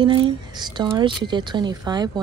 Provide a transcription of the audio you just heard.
9 stars, you get 25.